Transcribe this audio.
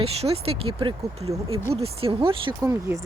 Щось таке прикуплю і буду з цим горщиком їздити.